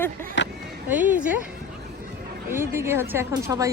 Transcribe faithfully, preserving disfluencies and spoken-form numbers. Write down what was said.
এই যে এইদিকে হচ্ছে এখন সবাই।